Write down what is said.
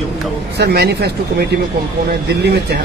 Sir, manifesto committee में कौन कौन है? दिल्ली में चेहरा।